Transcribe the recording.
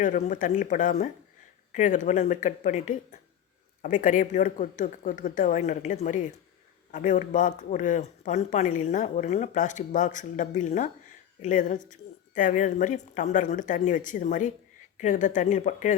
ரொம்ப தண்ணியில் படாமல் கீழே இருக்கிறது போல் அந்த மாதிரி கட் பண்ணிவிட்டு அப்படியே கறிவேப்பிலையோடு கொத்து கொத்து கொத்தாக வாங்கின்னு வரக்குள்ள இது மாதிரி அப்படியே ஒரு பாக்ஸ், ஒரு மண்பானையில் இல்லைன்னா ஒரு இல்லைன்னா பிளாஸ்டிக் பாக்ஸ் டப்பி இல்லைன்னா இல்லை எதனா தேவையான இது மாதிரி டம்ளர் கொண்டு தண்ணி வச்சு இது மாதிரி கீழே இருக்கிற தண்ணியில் கீழே.